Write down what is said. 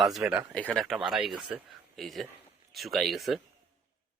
বাঁচবে না। এখানে একটা মারাই গেছে, এই যে শুকাই গেছে।